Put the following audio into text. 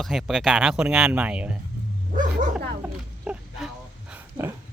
ประกาศหาคนงานใหม่ เจ้านี่